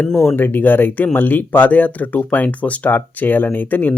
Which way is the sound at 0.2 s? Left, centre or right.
Left.